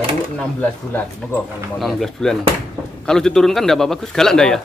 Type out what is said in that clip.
Baru 16 bulan. Monggo kalau mau lihat. 16 bulan. Kalau diturunkan enggak apa-apa, Gus, galak enggak ya?